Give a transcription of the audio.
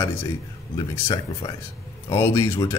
Bodies a living sacrifice. All these were to